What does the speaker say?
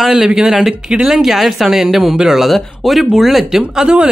ലഭിക്കുന്ന രണ്ട് കിടിലൻ ഗാഡ്ജറ്റ്സ് ആണ് എന്റെ മുമ്പിലുള്ളത്. ഒരു ബുള്ളറ്റും അതുപോലെ.